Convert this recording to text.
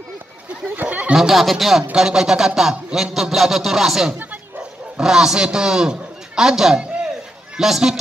Lunggakit ngayon, galing by Daganta, into Blado to Rase. Rase to Anjan. Last 50.